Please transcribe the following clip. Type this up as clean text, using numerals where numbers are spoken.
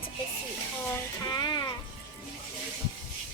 จะเป็นสีทองค่ะ